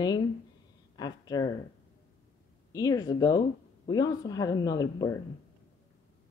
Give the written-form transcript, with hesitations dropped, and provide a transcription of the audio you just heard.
After years ago, we also had another bird.